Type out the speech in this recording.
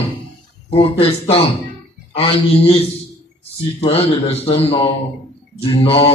Protestant, animiste, citoyen de l'extrême nord du Nord.